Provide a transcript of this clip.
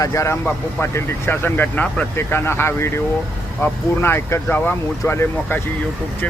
राजाराम बापू पाटील रिक्षा संघटना. प्रत्येकानं हा व्हिडिओ पूर्ण ऐकत जावा. मूचवाले मोकाशी यूट्यूबचे.